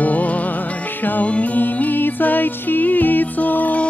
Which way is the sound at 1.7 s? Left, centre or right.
Left.